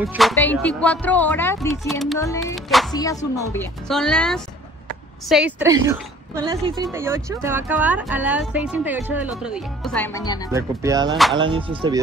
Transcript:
Mucho. 24 horas diciéndole que sí a su novia. Son las 6:30. Son las 6:38. Se va a acabar a las 6:38 del otro día. O sea, de mañana. Le copié a Alan. Alan hizo este video.